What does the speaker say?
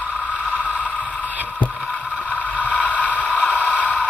(no speech)